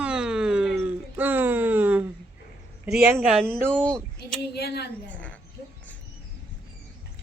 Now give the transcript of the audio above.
Riyan ગાંડુ.